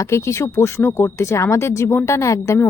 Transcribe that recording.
কিছু প্রশ্ন করতে চাই। আমাদের জীবনটা না একদমই।